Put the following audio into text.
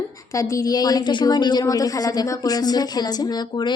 তার দিদিয়াই অনেকটা সময় নিজের মতো খেলাধুলা করেছে, খেলাধুলা করে।